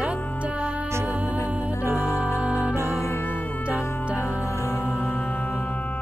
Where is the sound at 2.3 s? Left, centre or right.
Right.